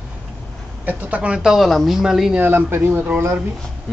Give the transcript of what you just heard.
Esto está conectado a la misma línea del amperímetro del RV.